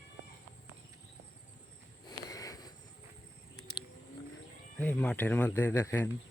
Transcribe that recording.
এই মাঠের মধ্যে দেখেন।